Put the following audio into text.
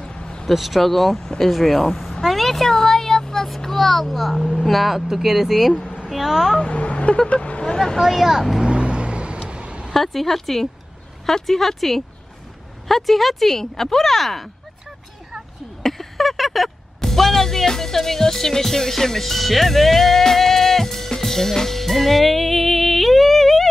The struggle is real. I need to hurry up for school. No, ¿tú quieres ir? No. I want to hurry up. Hutty, hutty. Hutty, hutty. Hutty, hutty. Apura. What's hutty, hutty? Buenos días, mis amigos. Shimmy, shimmy, shimmy, shimmy. Shimmy, shimmy.